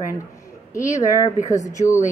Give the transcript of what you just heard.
Either because